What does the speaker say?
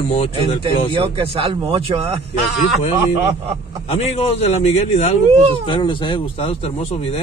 Mocho del closet. Entendió Que sal mocho, ¿ah? Y así fue, amigo. Amigos de la Miguel Hidalgo, pues espero les haya gustado este hermoso video.